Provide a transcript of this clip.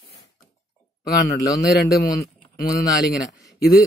ഇപ്പോൾ കാണുന്നുണ്ടല്ലോ, 1 2 3 3 4 ഇങ്ങനെ. ഇത്.